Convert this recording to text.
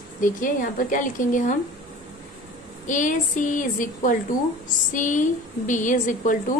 देखिए यहाँ पर क्या लिखेंगे हम, AC is equal to CB is equal to।